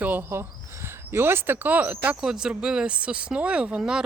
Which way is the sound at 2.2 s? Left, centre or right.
Centre.